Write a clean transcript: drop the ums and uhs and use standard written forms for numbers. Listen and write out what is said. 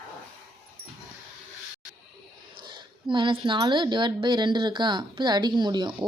Minus 4 divide by 2 இருக்கா? இப்போ இதை அடிக்க முடியும்.